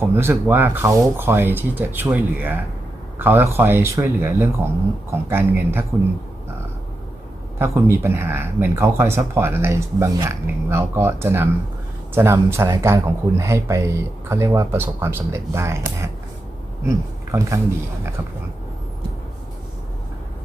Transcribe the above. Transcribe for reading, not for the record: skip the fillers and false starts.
ผมรู้สึกว่าเขาคอยที่จะช่วยเหลือ เขาคอยช่วยเหลือเรื่องของการเงิน ถ้าคุณมีปัญหาเหมือนเขาคอย support อะไรบางอย่างหนึ่งแล้วก็จะนำสถานการณ์ของคุณให้ไปเขาเรียกว่าประสบความสำเร็จได้นะฮะค่อนข้างดีนะครับผม